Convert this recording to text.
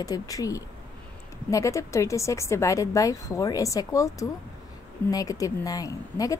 3. Negative 36 divided by 4 is equal to negative 9. Negative